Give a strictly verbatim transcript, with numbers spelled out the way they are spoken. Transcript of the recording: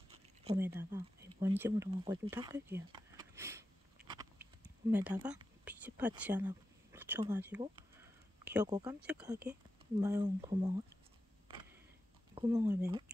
곰에다가 먼지 묻어갖고 좀 닦을게요. 곰에다가 비즈파치 하나 붙여가지고 귀엽고 깜찍하게 마용 구멍을 구멍을 메운.